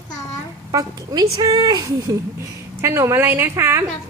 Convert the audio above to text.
ป๊อกไม่ใช่ ขนมอะไรนะคะ